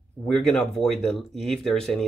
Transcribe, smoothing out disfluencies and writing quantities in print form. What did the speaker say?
We're going to avoid if there's any